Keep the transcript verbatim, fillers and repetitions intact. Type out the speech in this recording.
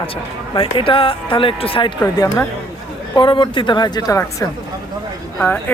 আচ্ছা ভাই, এটা তাহলে একটু সাইড করে দিই আমরা। পরবর্তীতে ভাই যেটা রাখছেন। আহ,